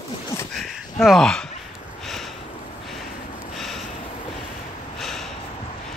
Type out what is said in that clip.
Oh.